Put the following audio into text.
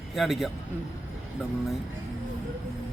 ഞാൻ അടിക്കാം. 99.